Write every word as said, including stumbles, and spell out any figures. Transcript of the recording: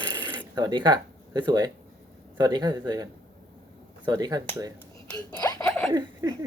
สวัสดีค่ะ สวยๆ สวัสดีค่ะสวยๆกัน สวัสดีค่ะสวยๆ